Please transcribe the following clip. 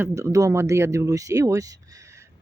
Вдома, де я дивлюсь, і ось.